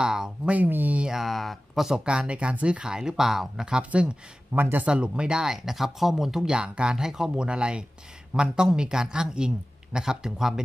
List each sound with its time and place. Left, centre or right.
0.0 s speech: centre
0.7 s speech: right
1.1 s speech: centre
1.9 s speech: centre
4.5 s speech: right
4.9 s speech: centre
6.5 s speech: centre